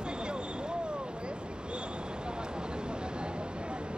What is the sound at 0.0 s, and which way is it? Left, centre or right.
Vehicle, right.